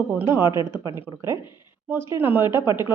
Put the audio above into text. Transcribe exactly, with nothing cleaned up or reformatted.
வந்து ஆர்டர் எடுத்து பண்ணி கொடுக்குறேன். மோஸ்ட்லி நம்மகிட்ட பர்டிகுலர்.